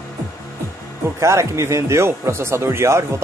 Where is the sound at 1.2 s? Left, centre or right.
Right.